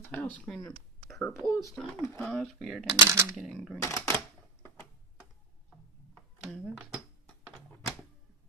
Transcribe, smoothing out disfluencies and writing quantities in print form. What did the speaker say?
Title screen in purple this time? Oh, that's weird. I usually get it in green.